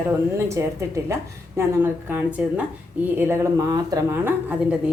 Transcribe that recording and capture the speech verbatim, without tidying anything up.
ഒന്നും ചേർത്തിട്ടില്ല. ഞാൻ നിങ്ങൾക്ക് കാണിച്ചു തന്ന ഈ ഇലകൾ മാത്രമാണ് അതിന്റെ.